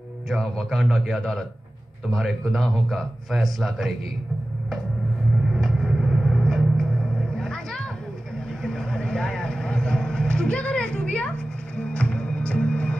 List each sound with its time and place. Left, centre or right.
0.3 s a man's voice: centre
5.5 s a sound: centre
7.3 s vehicle: centre
11.9 s music: left